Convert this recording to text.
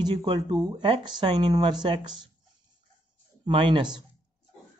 Is equal to x sine inverse x minus।